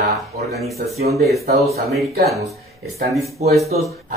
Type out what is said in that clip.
La Organización de Estados Americanos están dispuestos a